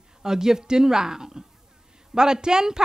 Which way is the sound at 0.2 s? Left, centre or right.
Centre.